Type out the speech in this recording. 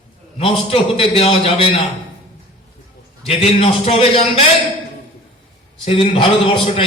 নষ্ট হতে দেওয়া যাবে না। যেদিন নষ্ট হবে জানবেন, সেদিন ভারতবর্ষটা।